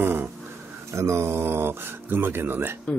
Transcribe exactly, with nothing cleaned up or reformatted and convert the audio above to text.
うん。あのー、群馬県のね、